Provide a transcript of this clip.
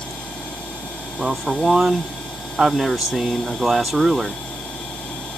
Well, for one, I've never seen a glass ruler.